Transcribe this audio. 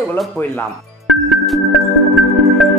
போயிடலாம்.